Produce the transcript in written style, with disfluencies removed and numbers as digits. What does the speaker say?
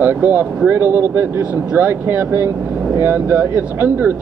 Go off grid a little bit, do some dry camping, and it's under